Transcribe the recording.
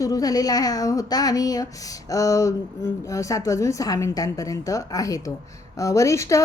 सुरू झालेला होता आणि 7 वाजून 6 मिनिटांपर्यंत आहे तो. वरिष्ठ.